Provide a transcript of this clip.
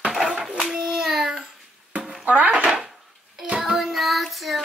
Ook meer. Orange? Ja, orange.